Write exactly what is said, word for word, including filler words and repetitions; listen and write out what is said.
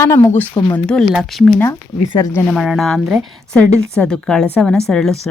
ಸ್ನಾನ ಮುಗಿಸ್ಕೊಂಬಂದು ಲಕ್ಷ್ಮಿನ ವಿಸರ್ಜನೆ ಮಾಡೋಣ, ಅಂದರೆ ಸಡಿಲ್ಸೋದು, ಕಳಸವನ್ನು ಸರಳಿಸೋಣ.